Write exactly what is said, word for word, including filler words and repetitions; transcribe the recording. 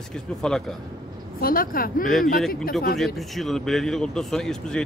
Eski ismi Falaka. Falaka. Hmm, bak ilk defa Belediyelik bin dokuz yüz yetmiş üç yılında belediyelik olduktan sonra ismi